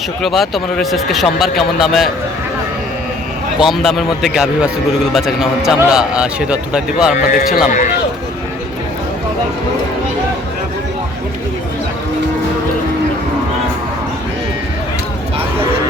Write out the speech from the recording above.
শুক্রবার, তোমরা রয়েছে আজকে সোমবার। কেমন দামে, কম দামের মধ্যে গাভী বাছুর গরুগুলো বেচা কেনা হচ্ছে, আমরা সেই তথ্যটা দিব। আর আমরা দেখছিলাম।